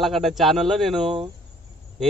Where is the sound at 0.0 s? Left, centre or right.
Centre.